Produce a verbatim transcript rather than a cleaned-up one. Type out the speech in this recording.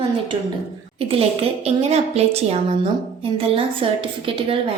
വന്നിട്ടുണ്ട്. ഇതിലേക്ക് എങ്ങനെ അപ്ലൈ ചെയ്യാമെന്നും എന്തെല്ലാം സർട്ടിഫിക്കറ്റുകൾ.